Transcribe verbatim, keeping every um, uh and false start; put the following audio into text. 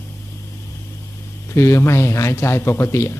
คือไม่หายใจปกติ